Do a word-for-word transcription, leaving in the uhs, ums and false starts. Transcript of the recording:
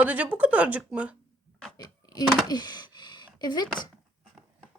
Sadece bu kadarcık mı? E, Evet.